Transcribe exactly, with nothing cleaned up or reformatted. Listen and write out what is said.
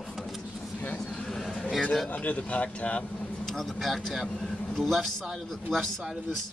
Okay. And then under the pack tab. On the pack tab, the left side of the left side of this.